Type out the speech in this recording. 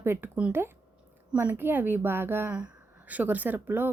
పెట్టుకుంటే మనకి అవి బాగా షుగర్ సిరప్లో.